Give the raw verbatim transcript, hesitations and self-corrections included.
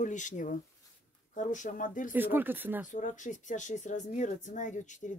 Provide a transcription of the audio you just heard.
Лишнего. Хорошая модель. И сколько цена? сорок шесть пятьдесят шесть размера. Цена идет четыре.